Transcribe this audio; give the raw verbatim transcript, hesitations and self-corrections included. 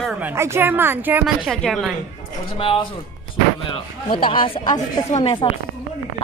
German. Ay, German. German siya, German. Onko se mä asun Suomea? Mutta as, asutko Suomessa?